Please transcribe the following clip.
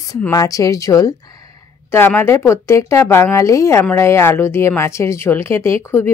মাছের ঝোল। তো আমাদের প্রত্যেকটা বাঙালি আমরা এই আলু দিয়ে মাছের ঝোল খেতে খুবই